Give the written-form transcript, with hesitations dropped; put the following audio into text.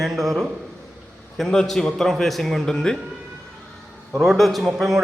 Main door కింద వచ్చి ఉత్తరం ఫేసింగ్ ఉంటుంది. రోడ్డు వచ్చి 33.